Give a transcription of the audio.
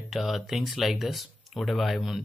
Things like this, whatever I want.